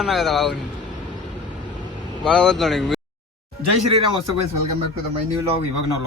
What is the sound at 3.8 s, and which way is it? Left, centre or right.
Speech, right.